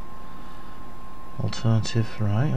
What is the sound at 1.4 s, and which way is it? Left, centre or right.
Speech, centre.